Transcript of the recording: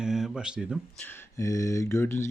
Başlayalım. Gördüğünüz